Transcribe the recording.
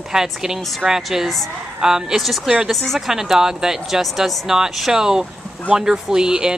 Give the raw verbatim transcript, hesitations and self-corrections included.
Pets, getting scratches. Um, it's just clear this is a kind of dog that just does not show wonderfully in.